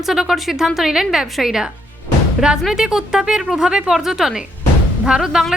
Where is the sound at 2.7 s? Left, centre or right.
Centre.